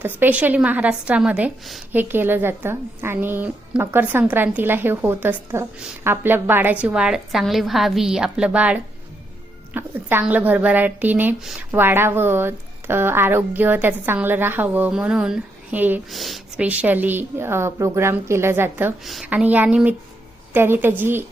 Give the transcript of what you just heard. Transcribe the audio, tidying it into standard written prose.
Specially महाराष्ट्रामध्ये हे केलं जातं आणि मकर संक्रांतीला हे होत असतं. आपल्या बाळाची वाढ चांगली व्हावी, आपलं बाळ चांगलं भरभराटीने वाढावं, आरोग्य त्याचं चांगलं राहावं म्हणून हे स्पेशली प्रोग्राम केलं जातं. आणि यानिमित्ताने त्याची.